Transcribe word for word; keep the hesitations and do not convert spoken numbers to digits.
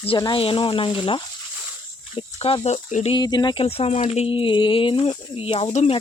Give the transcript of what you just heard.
ಜನ ಏನೂ ಅನ್ನೋಂಗಿಲ್ಲ. ಬೇಕಾದ ಇಡೀ ದಿನ ಕೆಲಸ ಮಾಡಲಿ, ಏನು ಯಾವುದು.